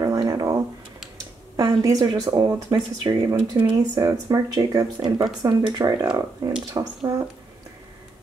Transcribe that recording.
Line at all. These are just old. My sister gave them to me, so it's Marc Jacobs and Buxom. They're dried out. I'm going to toss that.